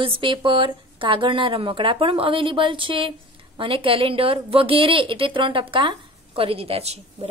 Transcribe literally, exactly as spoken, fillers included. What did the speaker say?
Newspaper, કાગળના રમકડા પણ અવેલેબલ છે અને કેલેન્ડર વગેરે, એટલે ત્રણ ટપકા કરી દીધા છે. બરાબર.